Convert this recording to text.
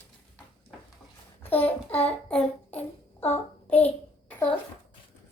K, L, M, N, O, P, Q.